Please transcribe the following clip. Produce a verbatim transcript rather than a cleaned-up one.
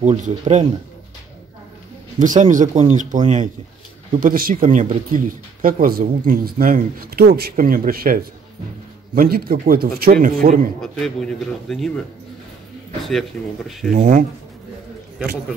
Пользовать, правильно? Вы сами закон не исполняете. Вы подошли ко мне, обратились. Как вас зовут, не знаю. Кто вообще ко мне обращается? Бандит какой-то в черной форме. По требованию гражданина, если я к нему обращаюсь. Ну? Я покажу.